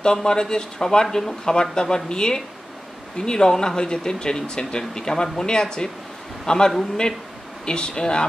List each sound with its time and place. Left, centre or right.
0.0 s a man's voice: centre